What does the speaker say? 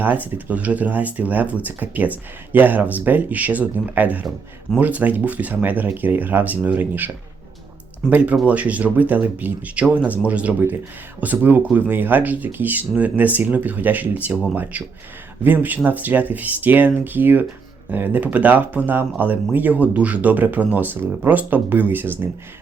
Тобто вже 13 левел, це капець. Я грав з Бель і ще з одним Едгаром. Може, це навіть був той самий Едгар, який грав зі мною раніше. Бель пробувала щось зробити, але, блін, що вона зможе зробити? Особливо, коли в неї гаджет якийсь, ну, не сильно підходящий для цього матчу. Він починав стріляти в стінки, не попадав по нам, але ми його дуже добре проносили. Ми просто билися з ним.